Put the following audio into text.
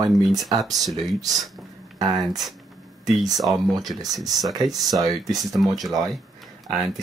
Means absolute, and these are moduluses. Okay, so this is the moduli and